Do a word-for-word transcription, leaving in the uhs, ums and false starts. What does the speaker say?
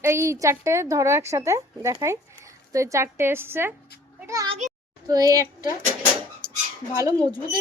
এই চারটে ধরো একসাথে দেখাই। তো এই চারটে এসছে। তো এই একটা ভালো মজবুত।